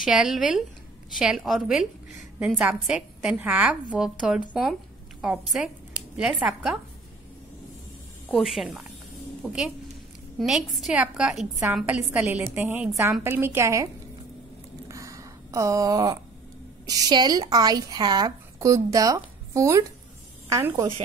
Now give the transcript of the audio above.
Shall, will, shall और will, then subject, then have, verb third form, object, plus आपका question mark. Okay, next है आपका example, इसका ले लेते हैं। एग्जाम्पल में क्या है, shall I have cook the food and question.